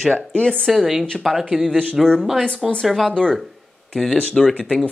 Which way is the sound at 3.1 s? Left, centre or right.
Centre.